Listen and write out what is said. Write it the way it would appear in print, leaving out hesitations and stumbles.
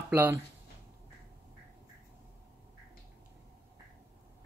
Lên.